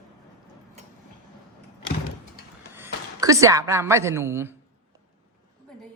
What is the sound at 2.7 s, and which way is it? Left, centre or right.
A woman's voice, centre.